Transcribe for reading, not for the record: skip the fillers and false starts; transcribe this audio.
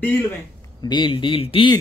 Deal में। Deal deal deal.